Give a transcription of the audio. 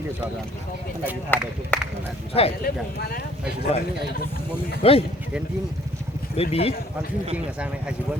รีสอร์ทมันอาจจะพลาดได้ทุกมันอาจจะพลาดได้ทุกอย่างไอ้สิบ่มีไอ้บ่มี เฮ้ย เห็นทีม เบบี ความทีมเก่งกับสร้างในไอ้สิบ่